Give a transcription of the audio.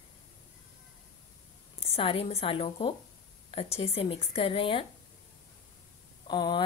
सारे मसालों को अच्छे से मिक्स कर रहे हैं और।